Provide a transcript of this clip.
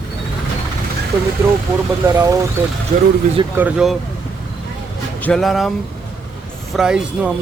તો મિત્રો, પોરબંદર આવો તો જરૂર વિઝિટ કરજો. જલારામ ફ્રાઈઝનું.